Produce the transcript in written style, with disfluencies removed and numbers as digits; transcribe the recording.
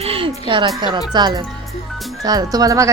करा करा, चालेल चालेल. तुम्हाला.